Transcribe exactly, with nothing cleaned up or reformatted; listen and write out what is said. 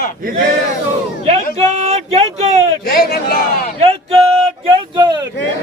एकच एकच एकच एकच.